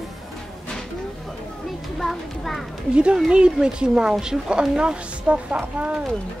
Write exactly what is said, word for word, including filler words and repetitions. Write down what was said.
Mickey Mouse in the back. You don't need Mickey Mouse. You've got enough stuff at home.